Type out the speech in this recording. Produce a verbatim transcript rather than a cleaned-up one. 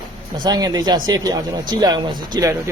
မစမ်းခင်သေချာ safe ဖြစ်အောင်ကျွန်တော်ကြည့်လိုက်အောင်ပါဆိုကြည့်လိုက်တော့။